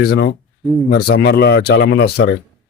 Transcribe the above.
Season మరి సమ్మర్లో చాలామంది వస్తారు.